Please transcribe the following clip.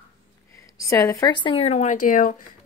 So the first thing you're going to want to do